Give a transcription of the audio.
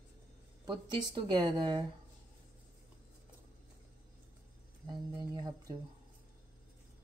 Put this together and then you have to.